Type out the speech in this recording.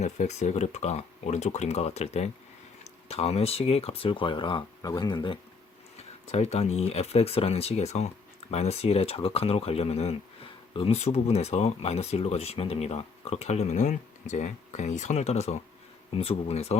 Fx의 그래프가 오른쪽 그림과 같을 때 다음의 식의 값을 구하여라 라고 했는데, 자, 일단 이 fx라는 식에서 마이너스 1의 좌극한으로 가려면은 음수 부분에서 마이너스 1로 가주시면 됩니다. 그렇게 하려면은 이제 그냥 이 선을 따라서 음수 부분에서.